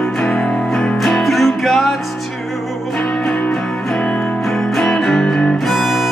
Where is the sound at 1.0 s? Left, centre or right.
Centre.